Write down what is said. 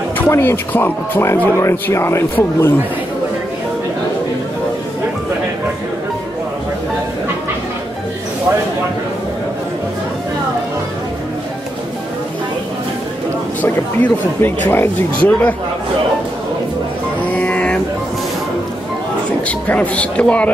20-inch clump of Tillandsia lawrenceana in full bloom. It's like a beautiful big Tillandsia exserta. And I think some kind of fasciculata.